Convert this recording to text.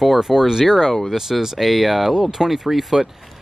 440. This is a little 23-foot